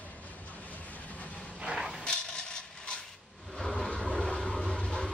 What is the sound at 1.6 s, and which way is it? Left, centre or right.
Vehicle, centre.